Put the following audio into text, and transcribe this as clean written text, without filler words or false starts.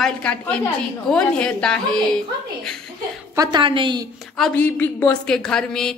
Wild card entry कौन होता है पता नहीं। अभी बिग बॉस के घर में।